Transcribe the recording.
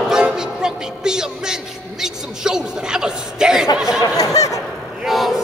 Don't be grumpy, be a mensch. Make some shows that have a stench.